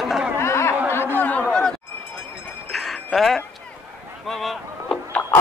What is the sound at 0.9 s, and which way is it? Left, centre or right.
Chatter, left.